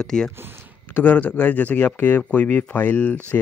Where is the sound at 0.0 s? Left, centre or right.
Centre.